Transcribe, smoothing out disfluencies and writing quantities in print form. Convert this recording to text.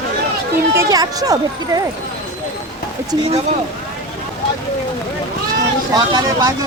3 KG 800 ভেটকিটা rate. চিংড়ি মাছ।